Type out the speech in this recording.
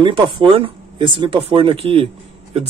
Limpa forno. Esse limpa forno aqui eu